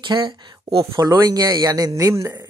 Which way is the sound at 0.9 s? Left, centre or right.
Right.